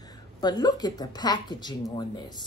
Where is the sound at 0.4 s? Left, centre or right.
Centre.